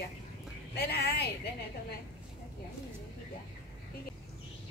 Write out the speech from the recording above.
Đây này, đây này, thằng này. Kìa, nhìn kìa.